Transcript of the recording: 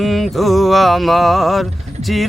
বন্ধু আমার।